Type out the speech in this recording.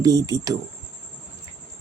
নিবেদিত।